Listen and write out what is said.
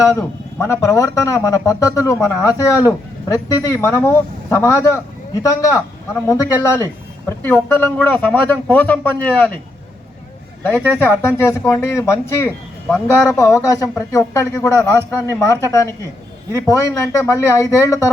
కాదు, మన ప్రవర్తన, మన పద్ధతులు, మన ఆశయాలు ప్రతిదీ మనము సమాజ హితంగా మనం ముందుకెళ్ళాలి. ప్రతి ఒక్కళ్ళం కూడా సమాజం కోసం పనిచేయాలి. దయచేసి అర్థం చేసుకోండి. ఇది మంచి బంగారపు అవకాశం ప్రతి ఒక్కరికి కూడా రాష్ట్రాన్ని మార్చడానికి. ఇది పోయిందంటే మళ్ళీ 5 ఏళ్ల.